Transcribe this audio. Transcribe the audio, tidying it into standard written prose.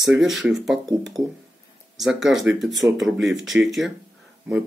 Совершив покупку, за каждые 500 рублей в чеке мы